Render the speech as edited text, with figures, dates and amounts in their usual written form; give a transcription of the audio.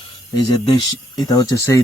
এই যে দেশ, এটা হচ্ছে সেই।